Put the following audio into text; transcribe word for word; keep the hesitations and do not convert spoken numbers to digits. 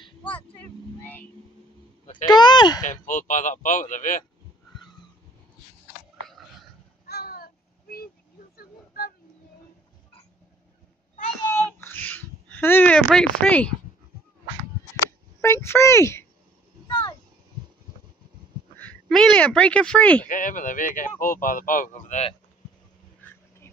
One, two, three. Look at Go on. Getting pulled by that boat, Olivia. Oh, I'm freezing. Can someone bury me? Olivia, break free. Break free. No. Amelia, break it free. Look at him, Olivia, getting pulled by the boat over there.